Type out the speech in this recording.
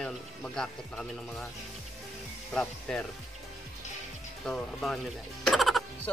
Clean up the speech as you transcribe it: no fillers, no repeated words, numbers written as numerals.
Ngayon, mag-aakit na kami ng mga rafter. So, abangan nyo guys. So,